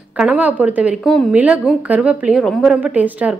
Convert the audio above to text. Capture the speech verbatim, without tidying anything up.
கனவாவை பொறுத்த வரைக்கும் மிளகும் கருவேப்பிலையும் ரொம்ப ரொம்ப டேஸ்ட்டாக இருக்கும்.